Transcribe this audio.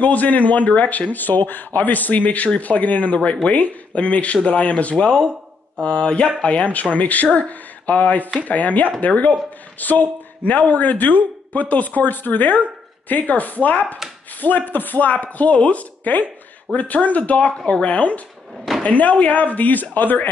Goes in one direction, so obviously make sure you plug it in the right way. Let me make sure that I am as well. Yep, I am. Just want to make sure. I think I am. Yep, there we go. So now what we're going to do, put those cords through there, take our flap, flip the flap closed, okay? We're going to turn the dock around, and now we have these other